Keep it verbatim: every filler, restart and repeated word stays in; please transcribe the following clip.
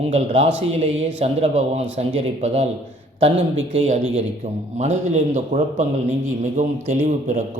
உங்கள் ராசியிலேயே சந்திர பகவான் சஞ்சரிப்பதால் தன்னம்பிக்கை அதிகரிக்கும். மனதில் இருந்த குழப்பங்கள் நீங்கி மிகவும் தெளிவு பிறக்கும்.